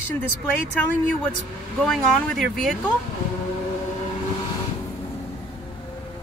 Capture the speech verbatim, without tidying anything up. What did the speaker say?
Display telling you what's going on with your vehicle.